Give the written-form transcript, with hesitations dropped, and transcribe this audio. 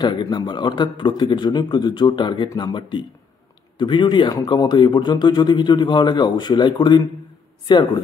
Target number, অর্থাৎ প্রত্যেকের জন্যই প্রযোজ্য টার্গেট নাম্বারটি। তো ভিডিওটি এখনকার মতো এই পর্যন্তই। যদি ভিডিওটি ভালো লাগে অবশ্যই লাইক করে দিন, শেয়ার করে দিন।